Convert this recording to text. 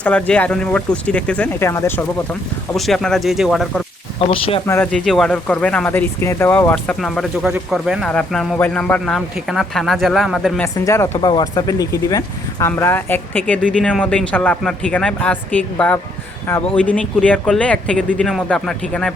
Colour যে iron remover টুলসটি দেখতেছেন, এটা আমাদের সর্বপ্রথম। অবশ্যই আপনারা যে যে অর্ডার করবেন, আমাদের স্ক্রিনে দেওয়া হোয়াটসঅ্যাপ নাম্বারে যোগাযোগ করবেন। আর আপনার মোবাইল নাম্বার, নাম, ঠিকানা, থানা, জেলা আমাদের মেসেঞ্জার অথবা হোয়াটসঅ্যাপে লিখে দিবেন। আমরা 1 থেকে 2 দিনের মধ্যে ইনশাল্লাহ আপনার ঠিকানায় আজকে বা ওই দিনই কুরিয়ার করলে 1 থেকে 2 দিনের মধ্যে আপনার ঠিকানায়।